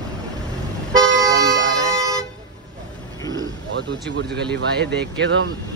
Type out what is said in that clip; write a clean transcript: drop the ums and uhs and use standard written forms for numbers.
हम जा रहे हैं, बहुत ऊंची बुर्ज खलीफा है, देख के तो।